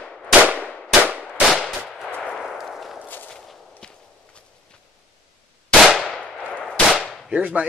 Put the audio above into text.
Here's my